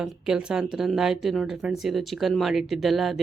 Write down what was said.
ಕೆಲಸ ಅಂತ ನಂದು ಆಯಿತು ನೋಡಿರಿ ಫ್ರೆಂಡ್ಸ್. ಇದು ಚಿಕನ್ ಮಾಡಿಟ್ಟಿದ್ದೆಲ್ಲ ಅದೇ.